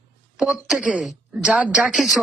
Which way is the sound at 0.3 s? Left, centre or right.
Centre.